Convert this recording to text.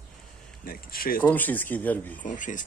Neki šest. Komšijski derbi. Komšijski.